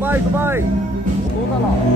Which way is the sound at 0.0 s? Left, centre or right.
Centre.